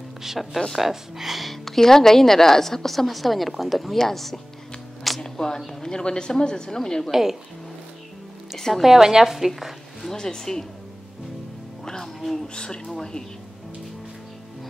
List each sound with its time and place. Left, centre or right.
0.2 s a woman's voice: centre
5.2 s a sound: centre
5.7 s speech: centre
7.1 s a woman's voice: centre
8.5 s speech: centre
8.8 s a woman's voice: centre
9.5 s a sound: centre
10.1 s speech: centre
11.8 s music: centre
12.5 s speech: centre